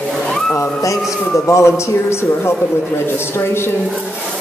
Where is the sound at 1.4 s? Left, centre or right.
Left.